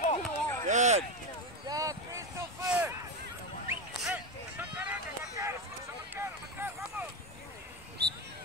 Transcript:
Good. Yeah, Christopher.